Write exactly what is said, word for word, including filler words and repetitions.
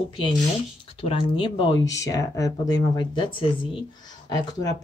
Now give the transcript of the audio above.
Skupieniu, która nie boi się podejmować decyzji, która